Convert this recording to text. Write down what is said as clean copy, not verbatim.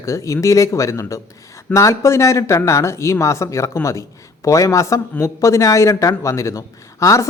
ഇന്ത്യയിലേക്ക് വരുന്നുണ്ട്. 40,000 ടണ്ണാണ് ഈ മാസം ഇറക്കുമതി. പോയ മാസം 30,000 ടൺ വന്നിരുന്നു. RS.